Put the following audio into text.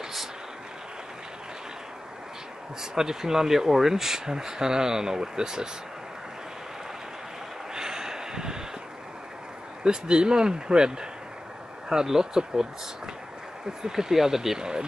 This Aji Finlandia orange, and I don't know what this is. This Demon Red had lots of pods. Let's look at the other Demon Red.